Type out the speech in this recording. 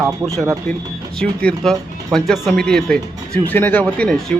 शहापूर शहरातील शिवतीर्थ पंचायत समिती येथे शिवसेनेच्या वतीने.